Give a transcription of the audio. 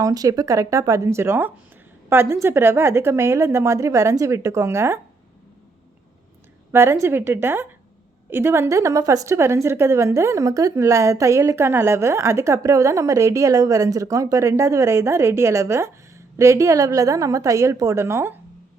Round shape கரெக்டாக பதிஞ்சிரும். பதிஞ்ச பிறகு அதுக்கு மேலே இந்த மாதிரி வரைஞ்சி விட்டுக்கோங்க. வரைஞ்சி விட்டுட்டு இது வந்து நம்ம ஃபஸ்ட்டு வரைஞ்சிருக்கிறது வந்து நமக்கு தையலுக்கான அளவு. அதுக்கப்புறம் தான் நம்ம ரெடி அளவு வரைஞ்சிருக்கோம். இப்போ ரெண்டாவது வரை தான் ரெடி அளவு. ரெடி அளவில் தான் நம்ம தையல் போடணும்.